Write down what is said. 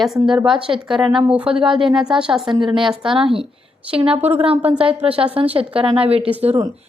या संदर्भात शेतकऱ्यांना मोफत गाळ देण्याचा शासन निर्णय असतानाही शिंगणापूर ग्रामपंचायत प्रशासन शेतकऱ्यांना वेठीस धरून.